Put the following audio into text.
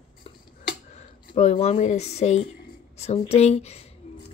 Bro, you want me to say something?